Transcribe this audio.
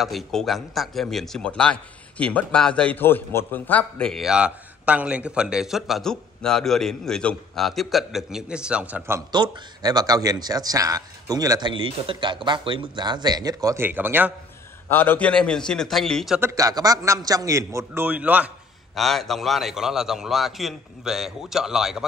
Thì cố gắng tặng cho em Hiền xin một like, chỉ mất 3 giây thôi, một phương pháp để tăng lên cái phần đề xuất và giúp đưa đến người dùng tiếp cận được những cái dòng sản phẩm tốt. Đấy, và Cao Hiền sẽ xả cũng như là thanh lý cho tất cả các bác với mức giá rẻ nhất có thể các bác nhá. Đầu tiên em Hiền xin được thanh lý cho tất cả các bác 500.000 một đôi loa. Đấy, dòng loa này của nó là dòng loa chuyên về hỗ trợ lời các bác.